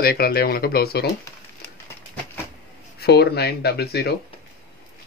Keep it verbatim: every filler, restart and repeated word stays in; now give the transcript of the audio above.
அதே கலர்லேயே உங்களுக்கு ப்ளவுஸ் வரும். Four nine double zero.